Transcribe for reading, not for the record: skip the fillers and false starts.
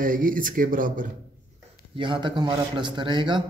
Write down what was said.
आएगी इसके बराबर, यहाँ तक हमारा प्लस्तर रहेगा।